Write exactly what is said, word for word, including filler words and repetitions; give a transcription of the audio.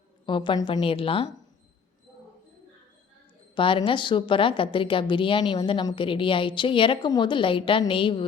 Open பண்ணிடலாம். பாருங்கள், சூப்பராக கத்திரிக்காய் பிரியாணி வந்து நமக்கு ரெடி ஆயிடுச்சு. இறக்கும் போது லைட்டாக நெய்.